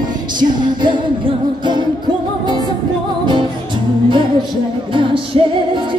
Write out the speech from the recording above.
Siada na koń kozak młody, czule żegna się z